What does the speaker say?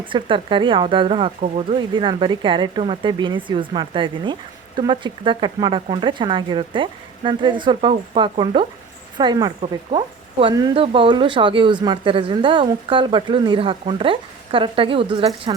Mixed ತರಕಾರಿ ಯಾವುದಾದ್ರೂ ಹಾಕ್ಕೋಬೋದು. ಇಲ್ಲಿ ನಾನು ಬರೀ ಕ್ಯಾರೆಟು ಮತ್ತು ಬೀನಿಸ್ ಯೂಸ್ ಮಾಡ್ತಾಯಿದ್ದೀನಿ. ತುಂಬ ಚಿಕ್ಕದಾಗಿ ಕಟ್ ಮಾಡಿ ಹಾಕ್ಕೊಂಡ್ರೆ ಚೆನ್ನಾಗಿರುತ್ತೆ. ನಂತರ ಇದು ಸ್ವಲ್ಪ ಉಪ್ಪು ಹಾಕ್ಕೊಂಡು ಫ್ರೈ ಮಾಡ್ಕೋಬೇಕು. ಒಂದು ಬೌಲು ಶಾವಿಗೆ ಯೂಸ್ ಮಾಡ್ತಿರೋದ್ರಿಂದ ಮುಕ್ಕಾಲು ಬಟ್ಲು ನೀರು ಹಾಕ್ಕೊಂಡ್ರೆ ಕರೆಕ್ಟಾಗಿ ಉದ್ದುದ್ರಾಗ ಚೆನ್ನಾಗಿ.